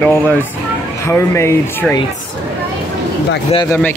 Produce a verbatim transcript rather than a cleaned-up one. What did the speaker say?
All those homemade treats. Back there, they're making.